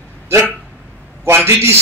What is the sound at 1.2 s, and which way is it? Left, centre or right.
Speech, right.